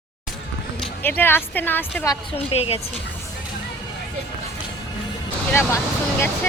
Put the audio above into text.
এদের আসতে না আসতে বাথরুম পেয়ে গেছে। এরা বাথরুম গেছে।